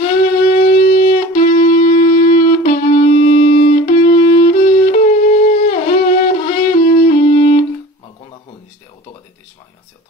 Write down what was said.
こんな風にして音が出てしまいますよと。